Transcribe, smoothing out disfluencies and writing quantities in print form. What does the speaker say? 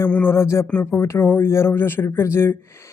মুনাওয়ারা যে আপনার পবিত্র রওজা শরীফের যে।